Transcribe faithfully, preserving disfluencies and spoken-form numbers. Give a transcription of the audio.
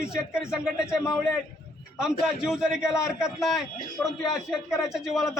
शेतकरी संघटनेचे मावळे आहेत. आमचा जीव जरी गेला हरकत नाही, परंतु या शेतकऱ्याच्या जीवाला.